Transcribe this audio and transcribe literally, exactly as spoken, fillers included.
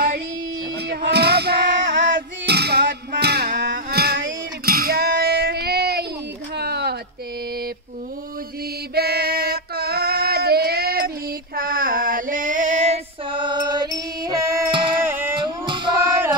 সভা আজি পদ্মা আইৰ বিয়াই। সেই ঘতে পুজিবে দেৱী থালেশ্বৰী হে। ওপৰ।